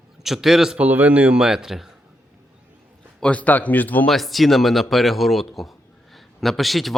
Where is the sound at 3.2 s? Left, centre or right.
Centre.